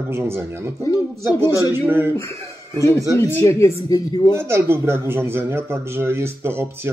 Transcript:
Urządzenia. No to zapodaliśmy urządzenie. Nic się nie zmieniło. Nadal był brak urządzenia, także jest to opcja,